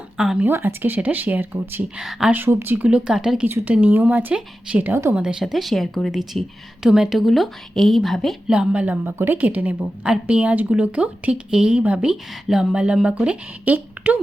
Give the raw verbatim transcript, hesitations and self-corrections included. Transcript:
আমিও আজকে সেটা শেয়ার করছি। আর সবজিগুলো কাটার কিছুটা নিয়ম আছে, সেটাও তোমাদের সাথে শেয়ার করে দিচ্ছি। টমেটোগুলো এইভাবে লম্বা লম্বা করে কেটে নেব, আর পেঁয়াজগুলোকেও ঠিক এইভাবেই লম্বা লম্বা করে একটু।